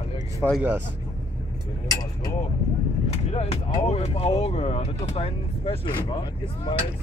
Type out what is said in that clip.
Zwei Gas. So. Wieder ins Auge. Im Auge. Das ist dein Special, wa? Das ist mein.